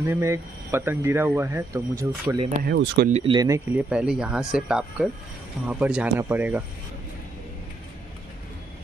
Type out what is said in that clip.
में एक पतंग गिरा हुआ है तो मुझे उसको लेना है। उसको लेने के लिए पहले यहाँ से टाप कर वहाँ पर जाना पड़ेगा।